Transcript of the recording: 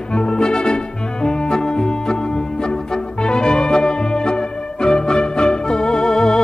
(no speech)